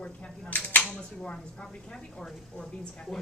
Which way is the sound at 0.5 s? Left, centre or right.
Left.